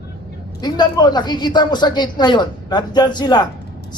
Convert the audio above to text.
Tingnan mo, nakikita mo sa gate ngayon, nandyan sila.